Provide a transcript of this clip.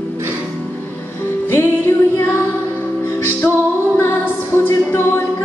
Верю я, что у нас будет только.